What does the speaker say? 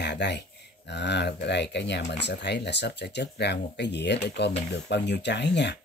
Đây. Đây cả nhà mình sẽ thấy là shop sẽ chất ra một cái dĩa để coi mình được bao nhiêu trái nha.